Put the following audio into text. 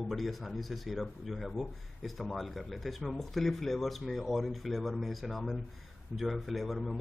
बड़ी आसानी से सिरप जो है वो इस्तेमाल कर लेते हैं। इसमें मुख्तलिफ फ्लेवर्स में, ऑरेंज फ्लेवर में, सिनामन जो है फ्लेवर में।